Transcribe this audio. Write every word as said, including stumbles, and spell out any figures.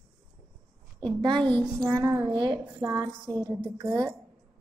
இதுதான் ஈஸியான வே ஃப்ளார் செய்கிறதுக்கு.